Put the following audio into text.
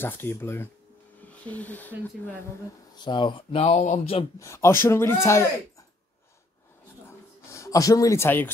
After your balloon. Cheap, expensive, whatever. So no, I shouldn't really tell you. I shouldn't really tell you.